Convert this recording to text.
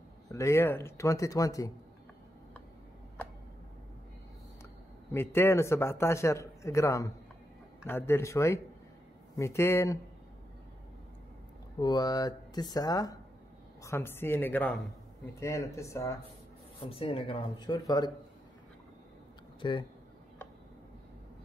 اللي هي 2020، 217 جرام. نعدل شوي، 259 جرام، 259 جرام. شو الفرق؟ Okay.